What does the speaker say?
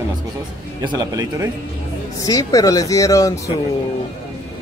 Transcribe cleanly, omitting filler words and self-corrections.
Las cosas. ¿Ya se la Pelatorade? Sí, pero les dieron su.